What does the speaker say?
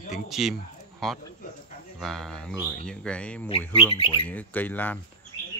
Tiếng chim hót và ngửi những cái mùi hương của những cây lan.